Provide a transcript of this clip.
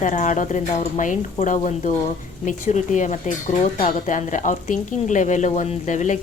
ಥರ ಆಡೋದ್ರಿಂದ ಅವ್ರ ಮೈಂಡ್ ಕೂಡ ಒಂದು ಮೆಚುರಿಟಿ ಮತ್ತು ಗ್ರೋತ್ ಆಗುತ್ತೆ. ಅಂದರೆ ಅವ್ರ ಥಿಂಕಿಂಗ್ ಲೆವೆಲ್ ಒಂದು ಲೆವೆಲಿಗೆ.